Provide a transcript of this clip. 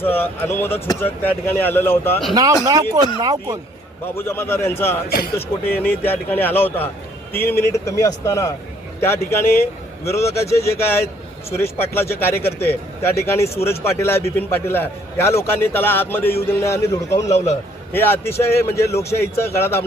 अनुमोदक सूचक त्या ठिकाणी आलेला होता. नाव कोण, नाव कोण? बाबू जमादार यांचा संतोष कोटे यांनी त्या ठिकाणी आला होता. 3 मिनिट कमी असताना त्या ठिकाणी विरोधकाचे जे काय आहेत, सुरेश पाटलाचे कार्यकर्ते, त्या ठिकाणी सूरज पाटील आहे, बिपिन पाटील आहे, या लोकांनी त्याला आतमध्ये येऊ दिलं नाही आणि धुडकावून लावलं. हे अतिशय म्हणजे लोकशाहीचा गळा दाबणं.